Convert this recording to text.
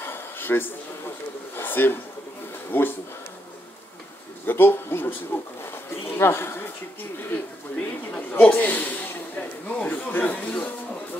6, 7, 8. Готов? Будешь боксировать? Да. Бокс!